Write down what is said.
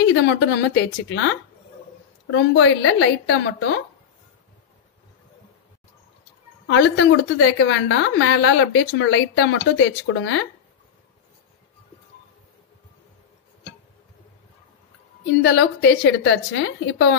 இதை மட்டும் நம்ம தேய்ச்சிக்கலாம். ரொம்ப இல்லை, லைட்டாக மட்டும். அழுத்தம் கொடுத்து தேய்க்க வேண்டாம், மேலால் அப்படியே சும்மா லைட்டாக மட்டும் தேய்ச்சி கொடுங்க. இந்த அளவுக்கு தேய்ச்சி எடுத்தாச்சு. இப்போ